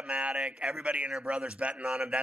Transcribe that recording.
Everybody and their brothers betting on him.